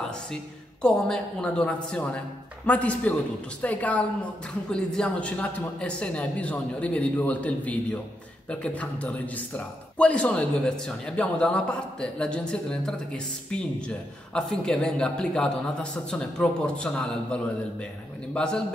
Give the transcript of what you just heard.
Tassi come una donazione. Ma ti spiego tutto, stai calmo, tranquillizziamoci un attimo e se ne hai bisogno rivedi due volte il video perché tanto è registrato. Quali sono le due versioni? Abbiamo da una parte l'Agenzia delle Entrate che spinge affinché venga applicata una tassazione proporzionale al valore del bene, quindi in base al